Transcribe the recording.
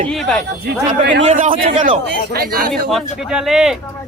জি ভাই। আপনাকে নিয়ে যাওয়া হচ্ছে কেন? আমি হসপিটালে।